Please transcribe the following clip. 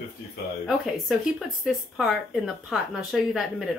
55. Okay, so he puts this part in the pot, and I'll show you that in a minute.